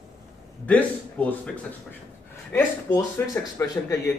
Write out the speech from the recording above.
This postfix expression, इस postfix expression का ये।